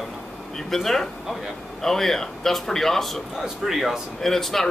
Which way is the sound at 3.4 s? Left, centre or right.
Centre.